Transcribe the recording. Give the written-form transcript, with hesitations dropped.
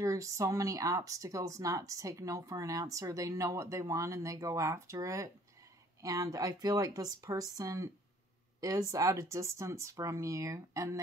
Through so many obstacles not to take no for an answer. They know what they want and they go after it. And I feel like this person is at a distance from you, and